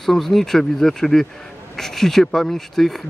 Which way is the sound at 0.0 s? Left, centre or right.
Centre.